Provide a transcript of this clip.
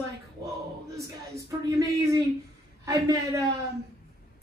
Like, whoa, this guy is pretty amazing. I met.